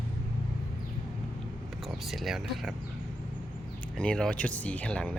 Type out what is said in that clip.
ประกอบเสร็จแล้วนะครับ อันนี้รอชุดสีข้างหลังนะ